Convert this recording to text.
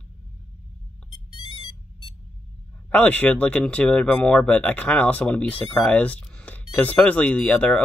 Probably should look into it a bit more, but I kind of also want to be surprised. Because supposedly the other